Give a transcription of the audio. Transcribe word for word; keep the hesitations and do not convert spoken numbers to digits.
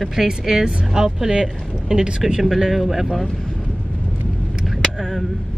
The place is. I'll put it in the description below or whatever. Um.